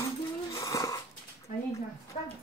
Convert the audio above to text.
아니, 그냥.